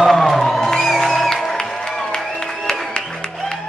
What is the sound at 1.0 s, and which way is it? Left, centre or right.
Music, centre.